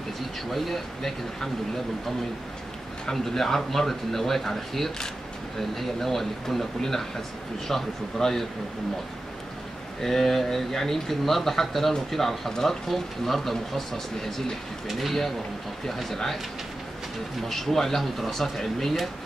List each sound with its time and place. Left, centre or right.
0.5 s speech: centre
3.1 s speech: centre
10.0 s speech: centre
17.4 s speech: centre